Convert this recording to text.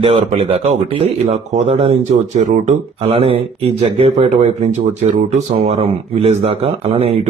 దేవరపల్లి దాకా ఒకటి. ఇలా కోదాడ నుంచి వచ్చే రూటు, అలానే ఈ జగ్గయ్యపేట వైపు నుంచి వచ్చే రూటు సోమవారం విలేజ్ దాకా, అలానే ఇటు.